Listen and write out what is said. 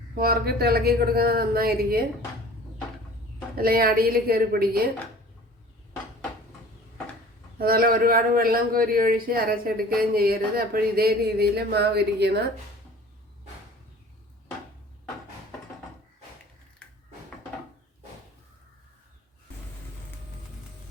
ഫോർക്കിട്ട് ഇളക്കി കൊടുക്കുന്നത് നന്നായിരിക്കും, അല്ലെങ്കിൽ അടിയിൽ കയറി പിടിക്കും. അതുപോലെ ഒരുപാട് വെള്ളം കോരി ഒഴിച്ച് അരച്ചെടുക്കുകയും ചെയ്യരുത്. അപ്പോൾ ഇതേ രീതിയിൽ മാവ് ഇരിക്കണം.